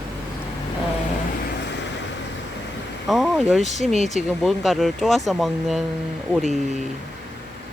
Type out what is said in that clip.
열심히 지금 뭔가를 쪼아서 먹는 오리.